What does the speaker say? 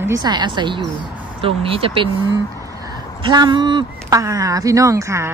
ที่ทรายอาศัยอยู่ ตรงนี้จะเป็น พลัมป่าพี่น้องค่ะ